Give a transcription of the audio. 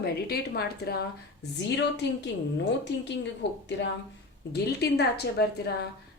Meditate ಮಾಡ್ತೀರಾ, zero thinking, no ಥಿಂಕಿಂಗಿಗೆ ಹೋಗ್ತೀರಾ, ಗಿಲ್ಟಿಂದ ಆಚೆ ಬರ್ತೀರಾ.